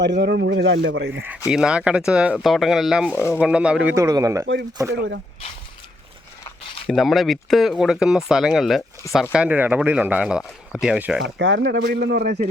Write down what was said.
വരുന്നവരോട് മുഴുവൻ ഇതല്ലേ പറയുന്നത്. ഈ നാക്കടച്ച തോട്ടങ്ങളെല്ലാം കൊണ്ടുവന്ന് അവർ വിത്ത് കൊടുക്കുന്നുണ്ട്. വരും, വരാം. ഈ നമ്മുടെ വിത്ത് കൊടുക്കുന്ന സ്ഥലങ്ങളിൽ സർക്കാരിന്റെ ഒരു ഇടപെടലുണ്ടാകേണ്ടതാണ് അത്യാവശ്യമായിട്ട്. സർക്കാരിന്റെ ഇടപെടലെന്ന് പറഞ്ഞാൽ ശരി.